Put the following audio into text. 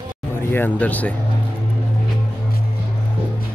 और ये अंदर से।